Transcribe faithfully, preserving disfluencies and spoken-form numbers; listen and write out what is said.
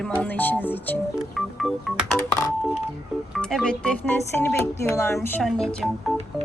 Anlayışınız için. Evet Defne, seni bekliyorlarmış anneciğim.